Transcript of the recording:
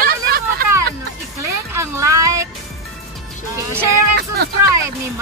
Kalimutan, i-click ang like, share, and subscribe ni.